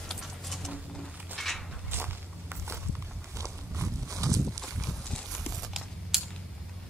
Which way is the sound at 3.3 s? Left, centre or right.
Right.